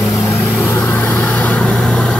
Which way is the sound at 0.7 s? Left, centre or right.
Left.